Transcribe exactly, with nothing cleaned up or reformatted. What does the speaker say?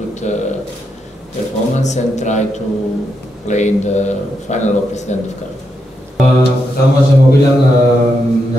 Good uh, performance and try to play in the final of President Cup. Uh, pertama saya mau bilang um,